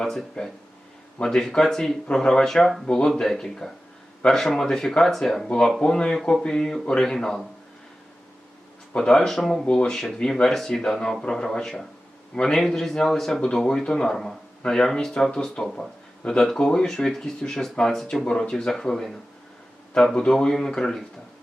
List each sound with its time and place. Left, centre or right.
0.4 s speech: centre
2.8 s speech: centre
5.8 s speech: centre
9.0 s speech: centre
9.6 s speech: centre
9.9 s speech: centre
13.4 s speech: centre
20.5 s speech: centre